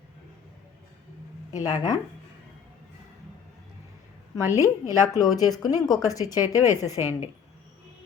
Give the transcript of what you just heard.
ఇలాగా మళ్ళీ ఇలా క్లోజ్ చేసుకుని ఇంకొక స్టిచ్ అయితే వేసేసేయండి.